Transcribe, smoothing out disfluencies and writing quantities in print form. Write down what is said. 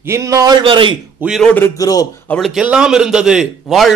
இந்நாள் வரை உயிரோடு இருக்கிறோம். அவளுக்கு எல்லாம் இருந்தது.